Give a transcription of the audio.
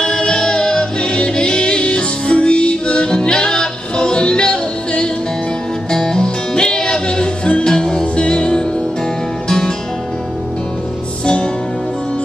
Loving is free, but not for nothing. Never for nothing. For